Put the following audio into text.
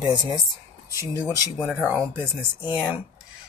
Business. She knew what she wanted her own business in.